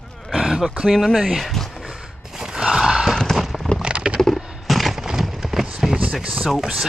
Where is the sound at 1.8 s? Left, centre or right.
Centre.